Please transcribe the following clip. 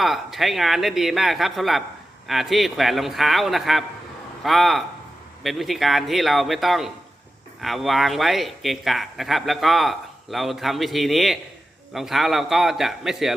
ใช้งานได้ดีมากครับสำหรับที่แขวนรองเท้านะครับ ก็เป็นวิธีการที่เราไม่ต้อง วางไว้เกะกะนะครับ แล้วก็เราทำวิธีนี้ รองเท้าเราก็จะไม่เสีย